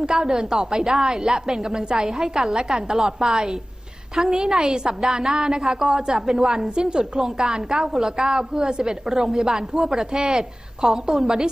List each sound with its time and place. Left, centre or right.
0.0 s a woman's voice: centre
9.0 s speech: centre